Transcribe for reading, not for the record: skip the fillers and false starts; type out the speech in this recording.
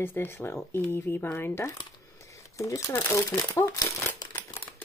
Is this little Evie binder. So I'm just going to open it up.